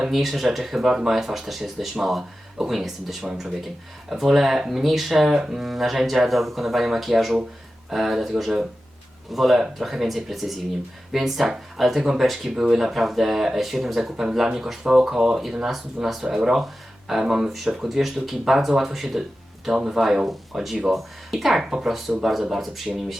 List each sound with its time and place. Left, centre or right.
0.1 s speech: centre
17.5 s speech: centre